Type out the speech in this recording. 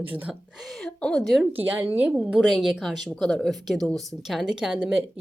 Ama diyorum ki yani niye bu renge karşı bu kadar öfke dolusun? Kendi kendime.